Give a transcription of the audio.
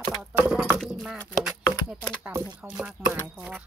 พอต้มได้ที่มากเลย ไม่ต้องตำให้เขามากมาย เพราะว่า